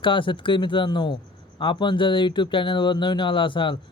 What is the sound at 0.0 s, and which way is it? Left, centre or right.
Speech, left.